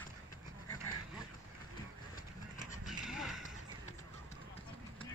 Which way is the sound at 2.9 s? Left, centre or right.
Centre.